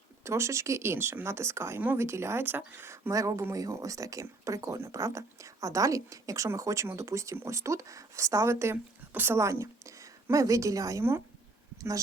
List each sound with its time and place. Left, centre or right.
0.3 s speech: right
3.1 s speech: right